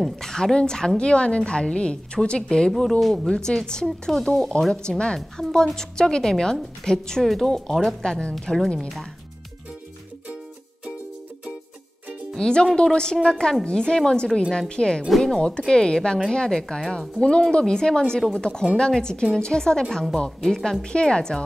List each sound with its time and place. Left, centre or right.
0.2 s a woman's voice: centre
2.7 s a woman's voice: centre
8.2 s a woman's voice: left
8.7 s speech: centre
12.4 s a woman's voice: centre
15.0 s speech: centre
15.3 s a woman's voice: centre